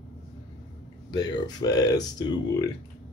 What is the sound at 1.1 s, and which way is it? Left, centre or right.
Speech, centre.